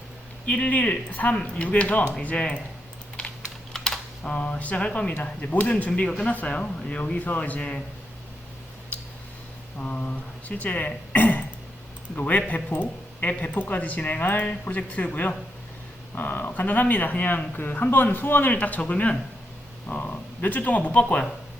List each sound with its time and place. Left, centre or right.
0.4 s speech: left
3.2 s typing: left
3.7 s typing: centre
4.2 s speech: left
9.7 s speech: left